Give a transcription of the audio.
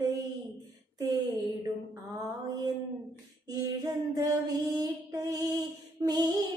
தேடும் ஆயன் இழந்த வீட்டை.